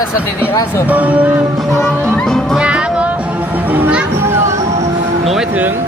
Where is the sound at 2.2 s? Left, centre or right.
Centre.